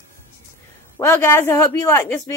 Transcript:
Well, guys, I hope you like this video.